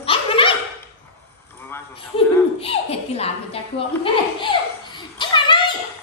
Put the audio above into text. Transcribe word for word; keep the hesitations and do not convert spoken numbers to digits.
เอ็งมาหน่อย เห็ดคือหลานมันจะควง เอ็งมาหน่อย.